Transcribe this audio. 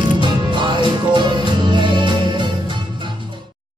Paikoilleen.